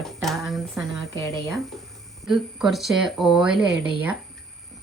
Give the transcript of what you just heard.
പട്ട അങ്ങനത്തെ സാധനങ്ങളൊക്കെ ആഡ് ചെയ്യാം. ഇത് കുറച്ച് ഓയിൽ ആഡ് ചെയ്യാം.